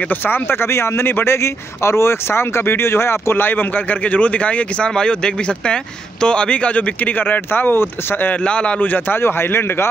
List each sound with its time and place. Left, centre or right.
0.1 s a man's voice: left
8.5 s speech: centre
9.2 s a man's voice: left